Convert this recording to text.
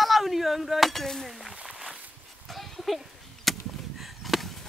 Alauni iyong ngidoi kwen neni.